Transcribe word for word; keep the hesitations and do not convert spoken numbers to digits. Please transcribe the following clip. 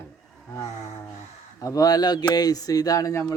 ആ, അപ്പോൾ hello guys, ഇതാണ് നമ്മൾ.